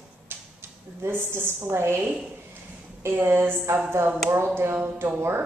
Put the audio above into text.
This display is of the Laureldale door.